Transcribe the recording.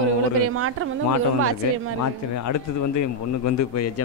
ஒரு பெரிய மாற்றம் வந்து மாற்றம் வந்திருக்கு. மாற்றம். அடுத்தது வந்து என் பொண்ணுக்கு வந்து இப்போ.